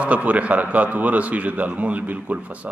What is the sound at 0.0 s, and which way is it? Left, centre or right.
A man's voice, right.